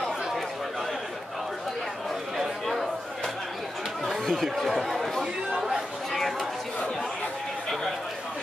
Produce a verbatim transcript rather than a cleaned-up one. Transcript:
You can.